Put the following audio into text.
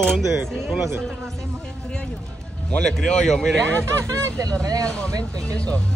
¿Dónde? Sí, ¿Cómo lo hacen? Nosotros lo hacemos, es criollo. Mole criollo, miren esto. Te lo rayan al momento el queso.